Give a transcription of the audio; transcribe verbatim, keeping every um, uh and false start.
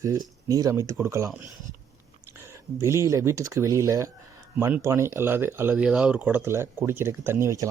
நீர் அமைத்து கொடுக்கலாம். வெளியில், வீட்டிற்கு வெளியில் மண்பானை அல்லது அல்லது ஏதாவது ஒரு குடத்துல குடிக்கிறதுக்கு தண்ணி வைக்கலாம்.